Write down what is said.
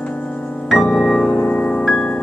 (no speech)